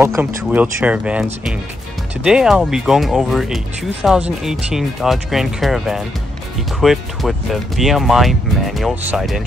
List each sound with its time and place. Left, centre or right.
0.0 s speech: centre